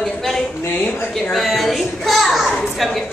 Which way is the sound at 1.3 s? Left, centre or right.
Centre.